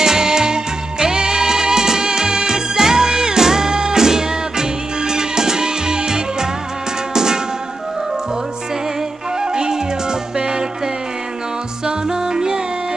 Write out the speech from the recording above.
Che sei la mia vita. Forse io per te non sono niente.